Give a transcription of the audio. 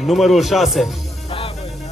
Numărul 6.